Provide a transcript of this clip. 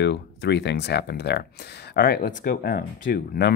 Three things happened there. All right, let's go on to number.